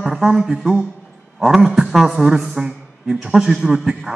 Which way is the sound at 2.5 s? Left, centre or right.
Centre.